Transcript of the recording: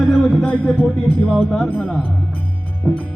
व जिजाईचे पोटी शिवावतार झाला.